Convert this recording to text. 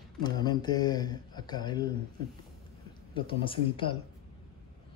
Nuevamente acá la toma cenital.